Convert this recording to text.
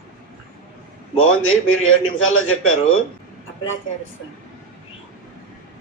బాగుంది, మీరు 7 నిమిషాల్లో చెప్పారు. అప్పలాచార్య స్వామి.